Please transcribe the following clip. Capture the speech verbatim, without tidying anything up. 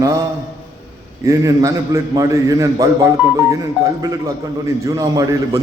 ಏನೇನು ಮ್ಯಾನಿಪುಲೇಟ್ ಮಾಡಿ, ಏನೇನು ಬಾಳ್ ಬಾಳ್ಕೊಂಡು, ಏನೇನು ಕಳ್ಬಿಲ್ಗಳು ಹಾಕೊಂಡು ನೀನು ಜೀವನ ಮಾಡಿ ಇಲ್ಲಿ ಬಂದು.